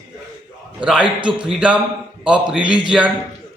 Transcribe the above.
Right to freedom of religion.